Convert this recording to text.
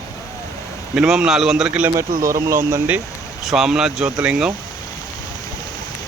Minimum 400 కిలోమీటర్ల దూరంలో ఉందండి సోమనాథ్ జ్యోతిర్లింగం.